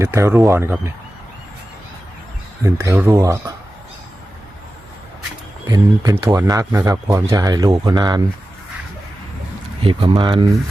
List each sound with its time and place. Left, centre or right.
0.0 s speech: centre
2.6 s speech: centre
5.6 s speech: centre
9.8 s speech: right